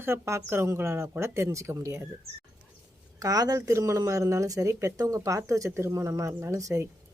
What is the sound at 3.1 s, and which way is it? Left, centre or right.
Speech, right.